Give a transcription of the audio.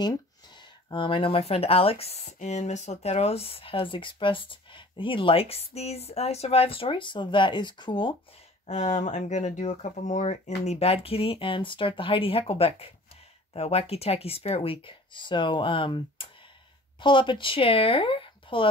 I know my friend Alex in Miss Sotero's has expressed that he likes these I Survived stories, so that is cool. I'm going to do a couple more in the Bad Kitty and start the Heidi Hecklebeck, the Wacky Tacky Spirit Week. So pull up a chair, pull up